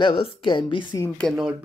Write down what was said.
Levels can be seen, cannot.